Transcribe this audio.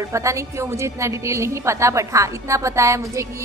पता नहीं क्यों मुझे इतना डिटेल नहीं पता, बट हाँ इतना पता है मुझे कि।